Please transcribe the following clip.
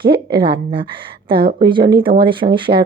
রান্না। তা ওই জন্যই তোমাদের সঙ্গে শেয়ার।